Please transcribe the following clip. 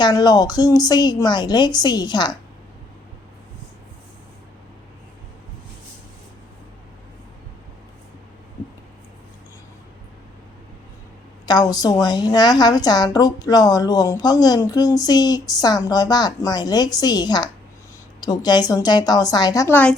การหล่อครึ่งซีกหมายเลข4ค่ะ เก่าสวยนะคะพี่จ๋ารูปหล่อหลวงพ่อเงินครึ่งซีก300 บาทหมายเลข4ค่ะ ถูกใจสนใจต่อสายทักไลน์